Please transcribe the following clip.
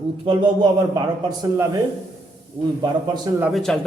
উৎপলবাবু আবার 12% লাভে, 12% লাভে চালটা।